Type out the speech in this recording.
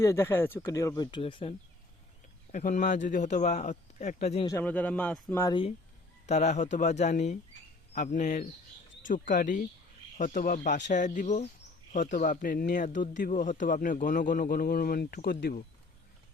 দেখা যাচ্ছে চুক্কাটি অল্প একটু দেখছেন। এখন মাছ যদি হয়তোবা একটা জিনিস আমরা যারা মাছ মারি তারা হয়তোবা জানি, আপনার চুক্কাটি হয়তোবা বাসায় দিব, হয়তোবা আপনি নিয়ে দুধ দিব, হয়তোবা আপনি ঘন ঘন ঘন ঘন মানে ঠুকর দিব।